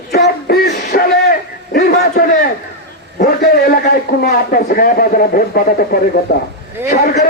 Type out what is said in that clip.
24 সালে নির্বাচনে ভোটের এলাকায় কোনো আপনার ছায়া পাবে না, ভোট বাঁচাতে পরে কথা। সরকারের।